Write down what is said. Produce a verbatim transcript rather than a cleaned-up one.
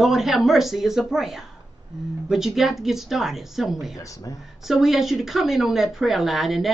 Lord have mercy is a prayer. But you got to get started somewhere. Yes, ma'am. So we ask you to come in on that prayer line, and that.